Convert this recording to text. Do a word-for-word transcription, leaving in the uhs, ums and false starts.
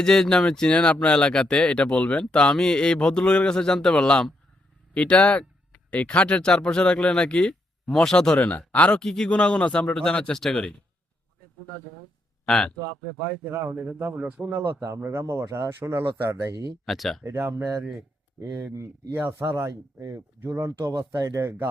যে নামে চিনেন আপনার এলাকাতে এটা বলবেন। তো আমি এই ভদ্রলোকের কাছে জানতে পারলাম এটা এই খাটের চারপাশে রাখলে নাকি মশা ধরে না। আরো কি কি গুণাগুণ আছে আমরা একটু জানার চেষ্টা করি। হ্যাঁ, তো আপনি বাড়িতে রাখুন, এটার নাম হলো সোনালতা, আমরা গ্রাম্য ভাষা সোনালতা দেখি। আচ্ছা, এটা আপনার ইয়া ছাড়াই ঝুলন্ত অবস্থায় এটা।